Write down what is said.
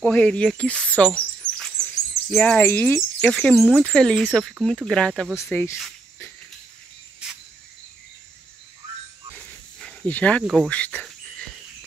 Correria que só. E aí, eu fiquei muito feliz, eu fico muito grata a vocês. Já gosta.